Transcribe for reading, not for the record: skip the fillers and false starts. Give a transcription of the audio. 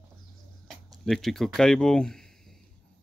Electrical cable.